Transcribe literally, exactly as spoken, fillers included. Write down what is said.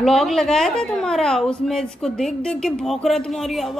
Vlog लगाया था तुम्हारा, उसमें इसको देख देख के भौंक रहा तुम्हारी आवाज।